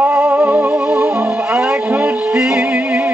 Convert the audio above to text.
Love, I could steal.